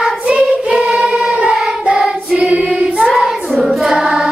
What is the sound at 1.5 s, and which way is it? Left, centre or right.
Singing, centre.